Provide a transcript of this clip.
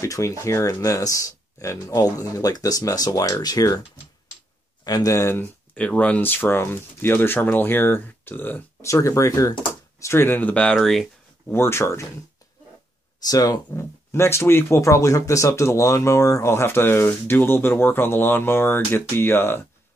between here and this, and all like this mess of wires here. And then it runs from the other terminal here to the circuit breaker, straight into the battery. We're charging. So next week we'll probably hook this up to the lawnmower. I'll have to do a little bit of work on the lawnmower, get the